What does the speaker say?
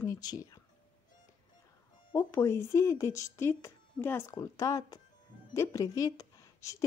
O poezie de citit, de ascultat, de privit și de